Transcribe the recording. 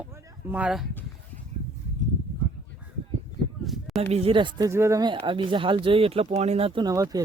મારા અને બીજી રસ્તે જુઓ તમે, આ બીજા હાલ જોયું એટલે પાણી નહોતું ને હવે ફેર.